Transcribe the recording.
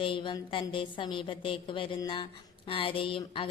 ദൈവം തന്റെ സമീപത്തേക്ക് വരുന്ന ആരെയും.